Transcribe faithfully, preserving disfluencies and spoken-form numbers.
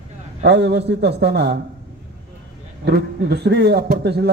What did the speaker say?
अव्यवस्थित असताना दुसरी अप्पर तहसीलदार.